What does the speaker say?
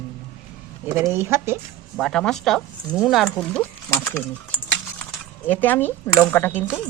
এবারে এই হাতে বাটা মাছটাও নুন আর হলুদ মাখিয়ে নিচ্ছি। এতে আমি লঙ্কাটা কিন্তু